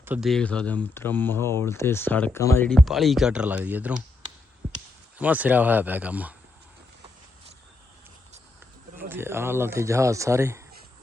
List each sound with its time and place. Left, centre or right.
0.0 s speech: centre
9.0 s speech: centre